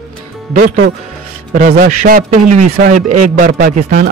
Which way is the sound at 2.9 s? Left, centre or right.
Right.